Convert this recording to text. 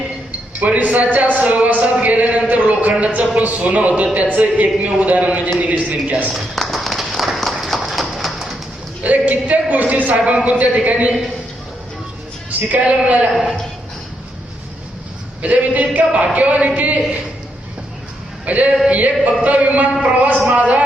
परिसाच्या सहवासात गेल्यानंतर लोखंडाचं पण सोनं होतं. त्याचं एकमेव उदाहरण म्हणजे निलेश लंके असं. म्हणजे कित्येक गोष्टी साहेबांकडून त्या ठिकाणी शिकायला मिळाल्या. म्हणजे मी ते इतका भाग्यवान आहे की म्हणजे एक फक्त विमान प्रवास माझा.